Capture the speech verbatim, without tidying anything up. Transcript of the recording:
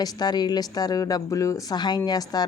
ఇస్తారు, వీళ్ళు ఇస్తారు, డబ్బులు సహాయం చేస్తారు.